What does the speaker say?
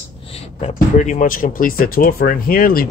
That pretty much completes the tour for in here. Leave